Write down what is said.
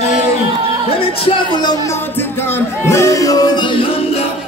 When it travel up north, it gone way over yonder.